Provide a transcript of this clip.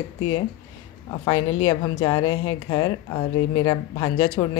लगती है। और फाइनली अब हम जा रहे हैं घर और ये मेरा भांजा छोड़ने।